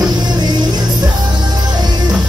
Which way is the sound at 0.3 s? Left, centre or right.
Right.